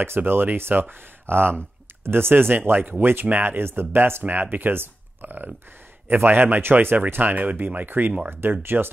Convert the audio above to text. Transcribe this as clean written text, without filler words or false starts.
Flexibility. So this isn't like which mat is the best mat, because if I had my choice every time, it would be my Creedmoor. They're just